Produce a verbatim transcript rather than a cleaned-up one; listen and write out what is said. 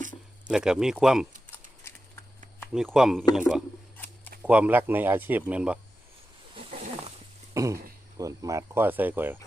แล้วก็มีความ มีความอิหยังก่อ ความรักในอาชีพแม่นบ่ เพิ่นมาดข้อใส่ก่อย